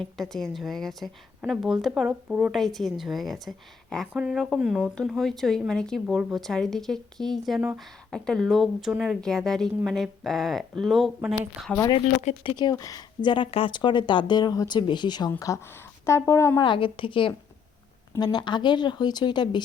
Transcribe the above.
অনেকটা চেঞ্জ হয়ে গেছে, মানে বলতে পারো পুরোটাই চেঞ্জ হয়ে গেছে। এখন এরকম নতুন হইচই, মানে কি বলবো, চারিদিকে কী যেন একটা লোকজনের গ্যাদারিং, মানে লোক, মানে খাবারের লোকের থেকেও যারা কাজ করে তাদের হচ্ছে বেশি সংখ্যা। তারপরও আমার আগের থেকে, মানে আগের হইচইটা বেশি।